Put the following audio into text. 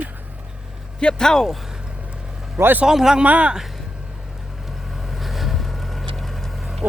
เทียบเท่า102พลังม้า